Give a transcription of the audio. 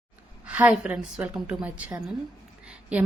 Hi friends, welcome to my channel.